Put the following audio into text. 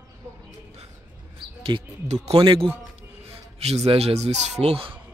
Aqui do Cônego José Jesus Flor.